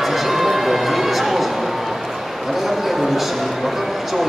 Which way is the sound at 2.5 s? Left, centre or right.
Centre.